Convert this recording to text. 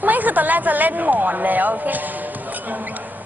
ไม่คือตอนแรกจะเล่นหมอนแล้วพี่